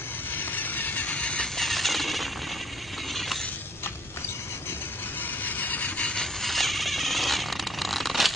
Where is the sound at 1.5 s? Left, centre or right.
Centre.